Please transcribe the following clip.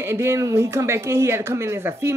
And then when he come back in, he had to come in as a female.